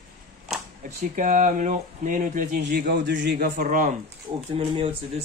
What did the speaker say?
هادشي كاملو 32 جيجا و 2 جيجا في ال RAM وب 869.